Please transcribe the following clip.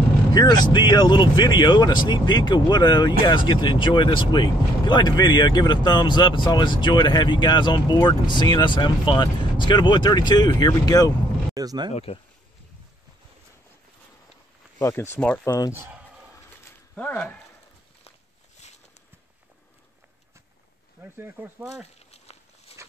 Here's the little video and a sneak peek of what you guys get to enjoy this week. If you like the video, give it a thumbs up. It's always a joy to have you guys on board and seeing us having fun. Let's go to Boy 32. Here we go. Is now. Okay. Fucking smartphones. All right. Understand course fire?